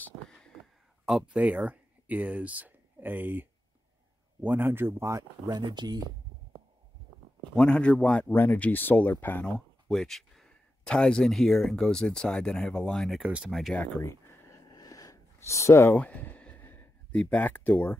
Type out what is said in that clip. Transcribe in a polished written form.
Up there is a 100 watt Renogy solar panel, which ties in here and goes inside. Then I have a line that goes to my Jackery. So the back door.